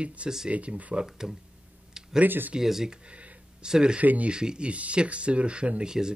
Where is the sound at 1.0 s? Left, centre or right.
Centre.